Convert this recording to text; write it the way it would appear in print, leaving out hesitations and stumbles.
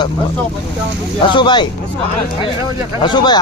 Hasubhai, Hasubhai.